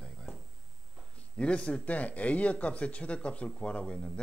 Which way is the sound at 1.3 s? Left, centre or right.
Centre.